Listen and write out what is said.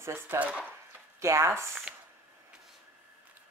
Consist of gas.